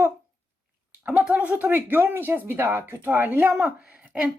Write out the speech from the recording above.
Ama Thanos'u tabii görmeyeceğiz bir daha kötü haliyle ama.